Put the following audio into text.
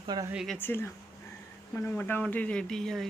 করা হয়ে গেছিলাম, মানে মোটামুটি রেডি হয়ে।